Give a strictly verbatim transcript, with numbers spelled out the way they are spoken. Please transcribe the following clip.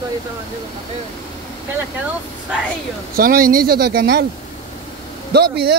Ahí estaba vendiendo café. Que les quedó feo. Son los inicios del canal. Dos videos.